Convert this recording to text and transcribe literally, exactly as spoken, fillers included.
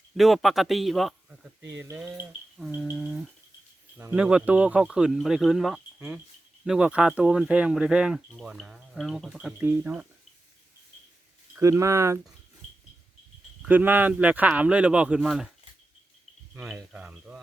หรือว่าปกติบ่ ปกติแล้ว อืมนึกว่าตัวเขาขึ้นบ่ได้ขึ้นบ่ หืม นึกว่าค่าตัวมันแพงบ่ได้แพง บ่นะ เออมันก็ปกติเนาะขึ้นมา ขึ้นมาแล้วขามเลยหรือบ่ขึ้นมาเลย ไม่ขามตัว